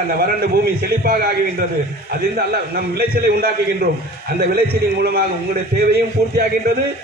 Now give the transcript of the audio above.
அந்த வறண்ட பூமி செழிப்பாக ஆகுகின்றது. அதிலிருந்து அல்ல நம் விளைச்சலை உண்டாக்குகின்றோம். அந்த விளைச்சலின் மூலமாக உங்களுடைய தேவையும் பூர்த்தியாகின்றது.